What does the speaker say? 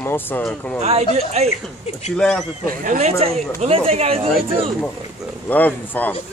Come on, son. Come on. I did. Hey. What you laughing for? Valente gotta do it too. Come on. Love you, father.